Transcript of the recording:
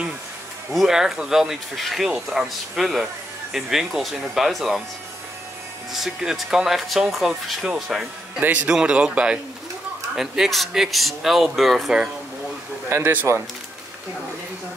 Hoe erg dat wel niet verschilt aan spullen in winkels in het buitenland. Dus het kan echt zo'n groot verschil zijn. Deze doen we er ook bij. Een XXL burger. En this one.